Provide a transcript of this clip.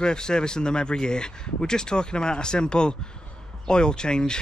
Worth servicing them every year. We're just talking about a simple oil change.